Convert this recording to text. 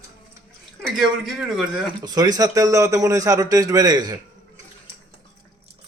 কেবল কি শুরু করছে? সরিষার তেল দেওয়াতে মনে হচ্ছে আরো টেস্ট বেড়ে গেছে।